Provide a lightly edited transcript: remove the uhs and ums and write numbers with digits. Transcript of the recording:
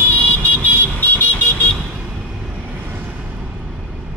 (no speech)